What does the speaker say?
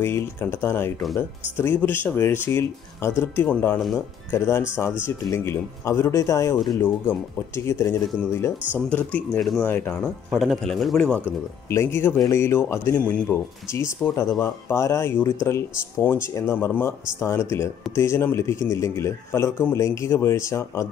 ഇവയിൽ കണ്ടെത്താനായിട്ടുണ്ട്. സ്ത്രീ പുരുഷ വേഴ്ചയിൽ അതൃപ്തി കൊണ്ടാണെന്ന് കരുതാൻ സാധിച്ചിട്ടില്ലെങ്കിലും അവരുടേതായ ഒരു ലോകം ഒറ്റയ്ക്ക് തിരഞ്ഞെടുക്കുന്നതിൽ സംതൃപ്തി നേടുന്നതായിട്ടാണ് പഠനഫലങ്ങൾ വെളിവാക്കുന്നത്. ലൈംഗിക വേളയിലോ അതിനു മുൻപോ ജി സ്പോട്ട് അഥവാ പാരാ യൂറിത്രൽ സ്പോഞ്ച് എന്ന മർമ്മ സ്ഥാനത്തിൽ ഉത്തേജനം ലഭിക്കുന്നില്ലെങ്കിൽ പലർക്കും ലൈംഗിക വേഴ്ച